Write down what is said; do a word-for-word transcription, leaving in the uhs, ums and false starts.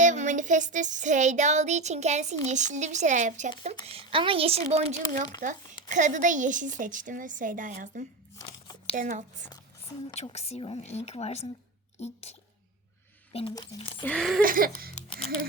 Manifeste Süheyda olduğu için kendisi yeşilli bir şeyler yapacaktım. Ama yeşil boncuğum yoktu. Kağıdı da yeşil seçtim ve Süheyda yazdım. Denot. Seni çok seviyorum. İyi ki varsın. İyi ki benim kuzenimsin.